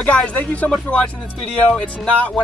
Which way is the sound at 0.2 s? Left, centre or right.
Left.